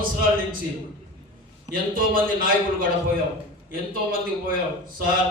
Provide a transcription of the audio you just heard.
సంవత్సరాల నుంచి ఎంతోమంది నాయకులు గడపోయాం, ఎంతోమందికి పోయాం సార్.